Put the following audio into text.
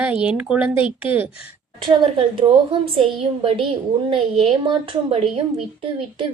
என் குழந்தைக்கு மற்றவர்கள் துரோகம் செய்யும்படி உன்னை ஏமாற்றும்படியும் விட்டுவிட்டு.